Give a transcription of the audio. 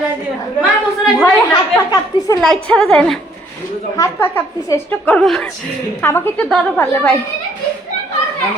ভয়ে হাত পা কাঁপতেছে, লাইট ছাড়া যায় না, হাত পা কাঁপতেছে, স্ট্রোক করবো। আমাকে একটু ধরো পারলে ভাই।